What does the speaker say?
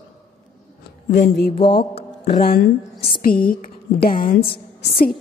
When we walk, run, speak, dance, sit.